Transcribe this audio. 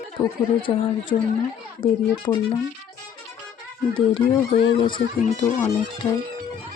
পুকুরে যাওয়ার জন্য বেরিয়ে পড়লাম। দেরিও হয়ে গেছে কিন্তু অনেকটাই।